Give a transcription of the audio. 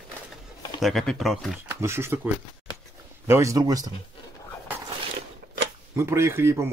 Так, опять промахнулся. Да что ж такое-то? Давайте с другой стороны. Мы проехали ей по.